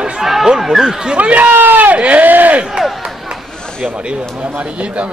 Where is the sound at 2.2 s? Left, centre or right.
Right.